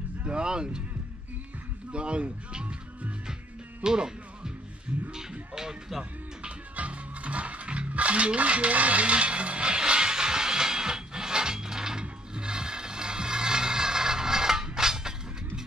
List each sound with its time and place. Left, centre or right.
0.2 s a sound: right
1.9 s speech: right
3.8 s speech: centre
5.5 s music: centre
6.8 s cutlery: right; by 15.6 s centre